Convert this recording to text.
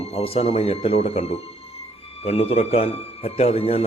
അവസാനമായി ഞെട്ടലോടെ കണ്ടു. കണ്ണു തുറക്കാൻ പറ്റാതെ ഞാൻ.